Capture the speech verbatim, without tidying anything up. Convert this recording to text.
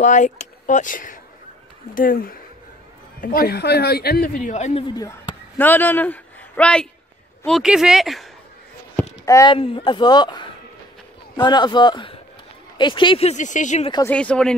Like, watch. Doom. Oi, oi, oi, end the video, end the video. No, no, no. Right, we'll give it um a vote. No, not a vote. It's keeper's decision because he's the one in.